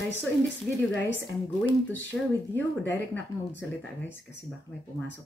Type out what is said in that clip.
So in this video guys, I'm going to share with you, direct na ako magsalita guys kasi baka may pumasok.